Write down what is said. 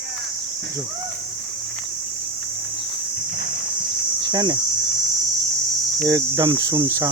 જો છે ને એકદમ સુમસાન.